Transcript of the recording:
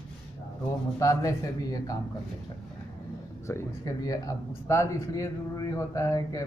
तो वो मुताले से भी ये काम कर ले सकता है। सही। उसके लिए अब उस्ताद इसलिए ज़रूरी होता है कि।